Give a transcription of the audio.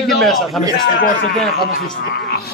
Εκεί μέσα, θα μεθυστικό, θα μεθυστικό.